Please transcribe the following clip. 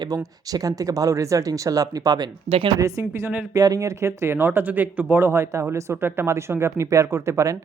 এবং সেখান থেকে ভালো রেজাল্ট ইনশাল্লাহ আপনি পাবেন। দেখেন, রেসিং পিজনের পেয়ারিংয়ের ক্ষেত্রে নরটা যদি একটু বড় হয় তাহলে ছোটো একটা মাদির সঙ্গে আপনি পেয়ার করতে পারেন।